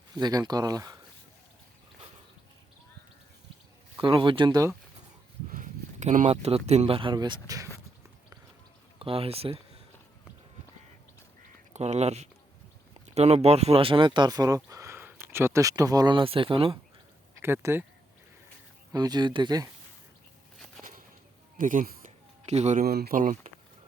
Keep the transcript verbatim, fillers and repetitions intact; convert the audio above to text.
দেখেন করলা কোনো পর্যন্ত কেন মাত্র তিনবার হারভেস্ট করা হয়েছে। করলার কোনো ভরপুর আসে নাই, তারপরও যথেষ্ট ফলন আছে এখনো খেতে। আমি যদি দেখে দেখেন কি পরিমাণ ফলন।